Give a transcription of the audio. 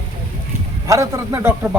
Bharat Ratna doctor.